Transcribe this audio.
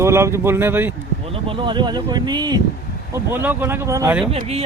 دو لفظ بولنے تاں جی۔ بولو، بولو، آ جاؤ، آ جاؤ، کوئی نہیں۔ اوہ بولو، کوئی نہ، پتا لگ فیر کی۔